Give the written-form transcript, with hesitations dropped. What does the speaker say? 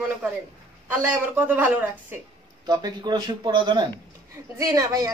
মনে করেন আল্লাহ আমার কত ভালো রাখছে। তো আপনি কি কোরআন শরীফ পড়া জানেন? জি না ভাইয়া।